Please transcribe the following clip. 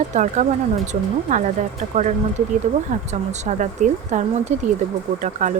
তড়কা বানানোর জন্য আলাদা একটা কড়ার মধ্যে দিয়ে দেবো হাফ চামচ সাদা তেল, তার মধ্যে দিয়ে দেবো গোটা কালো।